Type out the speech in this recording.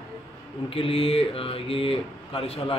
उनके लिए ये कार्यशाला।